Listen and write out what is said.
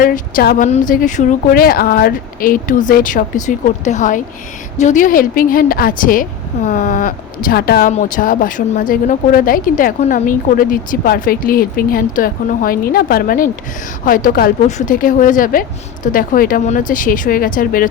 চা বানানো থেকে শুরু করে আর A to Z সব কিছুই করতে হয়। যদিও হেল্পিং হ্যান্ড আছে, ঝাঁটা মোছা বাসন মাজা এগুলো করে দেয়, কিন্তু এখন আমি করে দিচ্ছি perfectly. Helping hand তো এখনও হয়নি না পার্মানেন্ট, হয়তো কাল পরশু থেকে হয়ে যাবে। তো দেখো এটা মনে হচ্ছে শেষ হয়ে গেছে আর বেরোচ্ছে।